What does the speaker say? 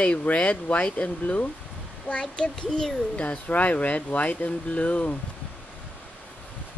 Say red, white, and blue. White and blue. That's right, red, white, and blue.